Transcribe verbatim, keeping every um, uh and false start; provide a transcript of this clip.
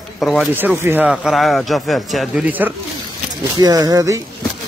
ثلاثة لتر، وفيها قرعه جافيل تاع اثنين لتر، وفيها هذه.